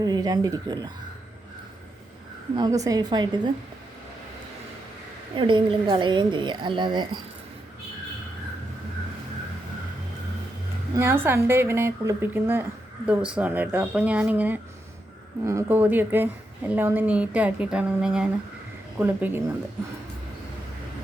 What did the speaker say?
വീഴാണ്ടിരിക്കുമല്ലോ. നമുക്ക് സേഫായിട്ടിത് എവിടെയെങ്കിലും കളയുകയും ചെയ്യാം. അല്ലാതെ ഞാൻ സൺഡേ ഇവനെ കുളിപ്പിക്കുന്ന ദിവസമാണ് കേട്ടോ. അപ്പോൾ ഞാനിങ്ങനെ കോതിയൊക്കെ എല്ലാം ഒന്ന് നീറ്റാക്കിയിട്ടാണ് ഇവനെ ഞാൻ കുളിപ്പിക്കുന്നത്.